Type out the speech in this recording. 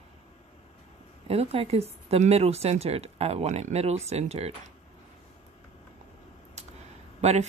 It looks like it's the middle centered. I want it middle centered. But if